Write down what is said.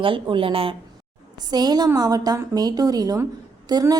உள்ளன. சேலம் மாவட்டம் மேட்டூரிலும்,